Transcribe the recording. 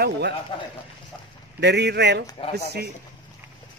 Tahu, Pak. Dari rel besi.